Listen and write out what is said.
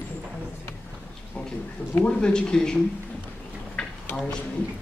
Okay, the Board of Education hires me.